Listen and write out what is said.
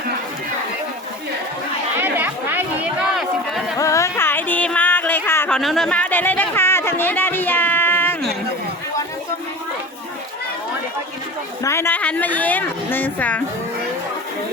โอ้ยขายดีมากเลยค่ะ ของน้องนวลมาได้เลยนะคะทางนี้ได้หรือยัง น้อยน้อยหันมายิ้มหนึ่งสอง